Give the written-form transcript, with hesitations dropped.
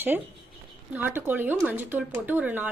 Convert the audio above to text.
நாட்டுக்கோழியும் மஞ்சத்தூள் போட்டு ஒரு 4.